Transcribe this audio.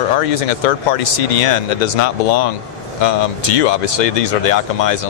Are using a third-party CDN that does not belong to you, obviously. These are the Akamai's and